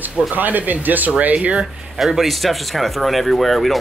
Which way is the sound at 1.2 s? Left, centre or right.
Right.